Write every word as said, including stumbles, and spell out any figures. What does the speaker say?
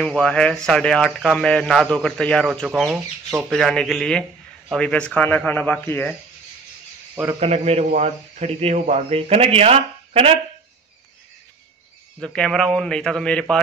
हुआ है साढ़े आठ का। मैं नहा धोकर तैयार हो चुका हूँ शॉप पे जाने के लिए। अभी बस खाना खाना बाकी है। और कनक मेरे को वहाँ खड़ी थी, वो भाग गई। कनक यहाँ, कनक, जब कैमरा ऑन नहीं था तो मेरे पास।